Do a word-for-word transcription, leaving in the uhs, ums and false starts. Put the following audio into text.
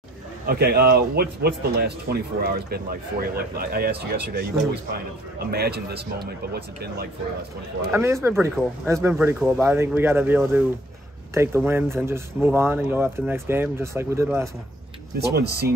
Okay, uh, what's what's the last twenty-four hours been like for you? Like I asked you yesterday, you've always kind of imagined this moment, but what's it been like for you the last twenty-four hours? I mean, it's been pretty cool. It's been pretty cool, but I think we got to be able to take the wins and just move on and go after the next game, just like we did last one. This one seems.